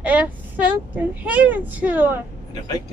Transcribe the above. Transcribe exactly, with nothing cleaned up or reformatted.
Jeg følte den hele tiden. Er det rigtigt?